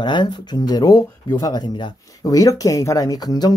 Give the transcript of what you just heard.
존재로 묘사가 됩니다. 왜 이렇게 이 사람이 긍정